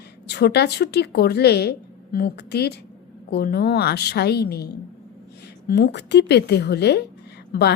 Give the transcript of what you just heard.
ছোটাছুটি করলে মুক্তির কোনো আশাই নেই। মুক্তি পেতে হলে।